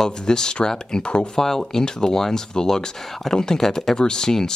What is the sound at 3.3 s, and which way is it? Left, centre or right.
Speech, centre.